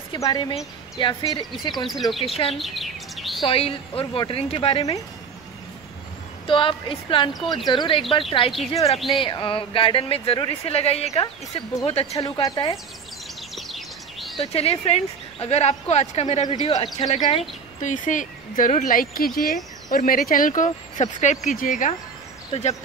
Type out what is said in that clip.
के बारे में या फिर इसे कौन सी लोकेशन, सॉइल और वाटरिंग के बारे में। तो आप इस प्लांट को ज़रूर एक बार ट्राई कीजिए और अपने गार्डन में ज़रूर इसे लगाइएगा, इससे बहुत अच्छा लुक आता है। तो चलिए फ्रेंड्स, अगर आपको आज का मेरा वीडियो अच्छा लगा है तो इसे ज़रूर लाइक कीजिए और मेरे चैनल को सब्सक्राइब कीजिएगा। तो जब